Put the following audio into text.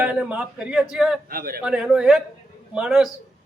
એને માફ કરીએ છીએ અને એનો એક માણસ.